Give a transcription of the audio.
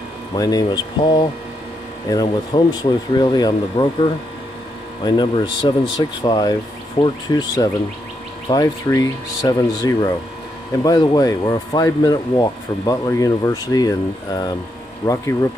My name is Paul, and I'm with HomeSleuth Realty. I'm the broker. My number is 765-427-5370. And by the way, we're a 5-minute walk from Butler University and Rocky Ripple.